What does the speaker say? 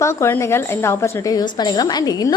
குழந்தைகள் இந்த ஆப்பர்ச்சுனிட்டியை யூஸ் பண்ணிக்கலாம். அண்ட் இன்னும்.